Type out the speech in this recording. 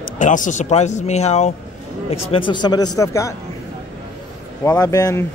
It also surprises me how expensive some of this stuff got while I've been